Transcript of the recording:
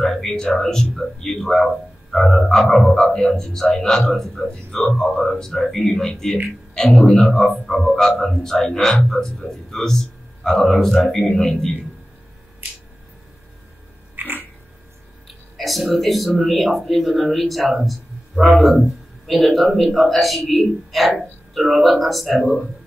Driving Challenge U12, runner-up RoboCup Tianjin China 2022 Autonomous Driving U19, and the winner of RoboCup Tianjin China 2022 Autonomous Driving U19. Executive Summary of Preliminary Challenge. Problem: When the turn without RGB and the robot unstable.